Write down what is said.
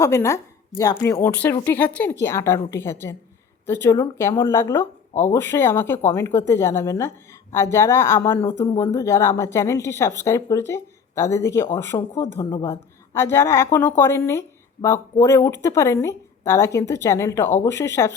হবে না যে আপনি ওটসের রুটি খাচ্ছেন কি আটার রুটি খাচ্ছেন। তো চলুন, কেমন লাগলো অবশ্যই আমাকে কমেন্ট করতে জানাবেন না। আর যারা আমার নতুন বন্ধু, যারা আমার চ্যানেলটি সাবস্ক্রাইব করেছে তাদের দিকে অসংখ্য ধন্যবাদ। আর যারা এখনও করেননি বা করে উঠতে পারেননি তারা কিন্তু চ্যানেলটা অবশ্যই।